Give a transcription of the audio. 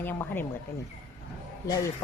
ยังบ่ทันได้หมดเลยนี่เหลืออีก